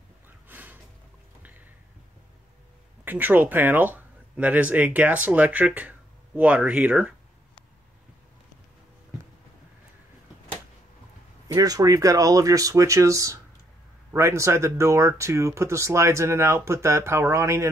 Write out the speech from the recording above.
Control panel, that is a gas electric water heater. Here's where you've got all of your switches right inside the door to put the slides in and out, put that power awning in.